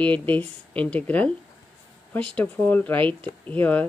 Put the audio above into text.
Create this integral. First of all, write here.